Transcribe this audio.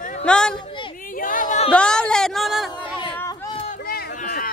No. Doble, no, no, no.